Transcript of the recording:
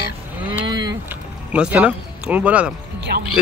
मस्त है ना? वो बोला था।